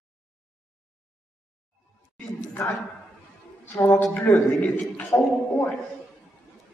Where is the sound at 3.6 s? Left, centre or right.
Left.